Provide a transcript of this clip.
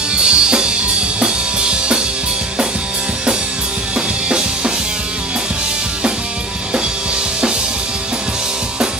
(no speech)